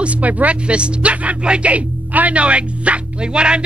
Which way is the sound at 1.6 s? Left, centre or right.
Right.